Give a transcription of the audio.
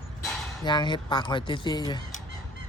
ย่างเฮ็ดปากหอยเต๊ะๆอยู่